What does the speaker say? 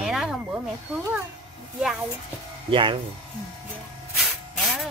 Mẹ nói hôm bữa mẹ khứa dai. Dai lắm. Ừ, dai. Mẹ nói.